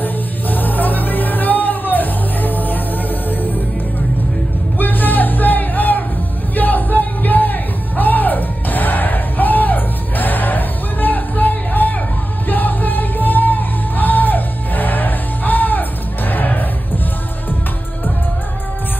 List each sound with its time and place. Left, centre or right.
0.0 s music: left
4.7 s a sound: left
6.5 s music: left